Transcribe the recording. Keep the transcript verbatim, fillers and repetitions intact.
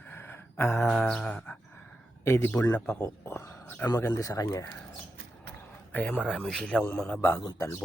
Ah, edible na pako. Ang maganda sa kanya, kaya marami silang mga bagong talbos.